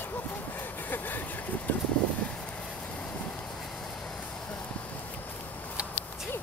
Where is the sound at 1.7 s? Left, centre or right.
Left.